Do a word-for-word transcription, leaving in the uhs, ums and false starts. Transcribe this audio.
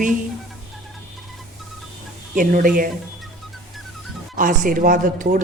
என்னுடைய ஆசீர்வாதத்தோடு.